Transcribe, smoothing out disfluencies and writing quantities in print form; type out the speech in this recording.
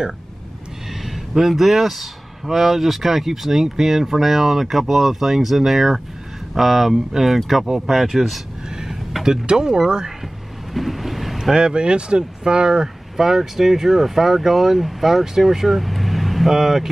Then this, well, it just kind of keeps an ink pen for now and a couple other things in there, and a couple of patches. The door, I have an instant fire extinguisher or Firegone fire extinguisher.